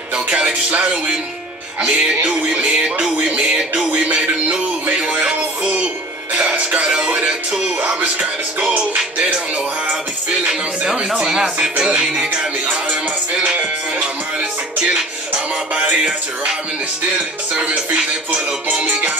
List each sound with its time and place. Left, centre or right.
0.1 s music: right
7.1 s music: right
11.1 s music: centre
13.4 s music: right
14.8 s music: right
17.6 s music: right